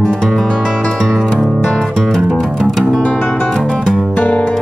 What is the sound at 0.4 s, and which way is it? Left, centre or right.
Music, centre.